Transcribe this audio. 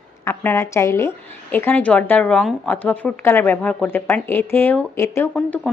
আপনারা চাইলে এখানে জর্দার রং অথবা ফ্রুট কালার ব্যবহার করতে পারেন, এতেও কিন্তু কোনো।